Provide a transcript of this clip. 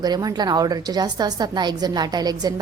वगैरे म्हटलं ना, ऑर्डरचे जास्त असतात ना, एक जण लाटायला, एक जण.